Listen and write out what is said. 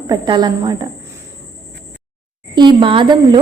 పెట్టాలన్నమాట. ఈ బాదంలో